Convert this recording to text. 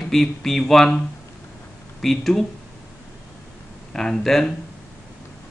P1, P2, and then.